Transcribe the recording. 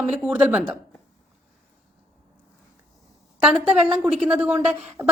തമ്മിൽ കൂടുതൽ ബന്ധം. തണുത്ത വെള്ളം കുടിക്കുന്നത് കൊണ്ട്.